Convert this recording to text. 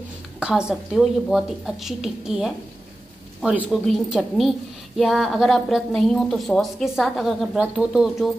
खा सकते हो। ये बहुत ही अच्छी टिक्की है और इसको ग्रीन चटनी या अगर आप व्रत नहीं हो तो सॉस के साथ, अगर व्रत हो तो जो।